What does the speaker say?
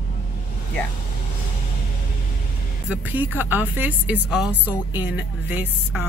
Yeah. The PICA office is also in this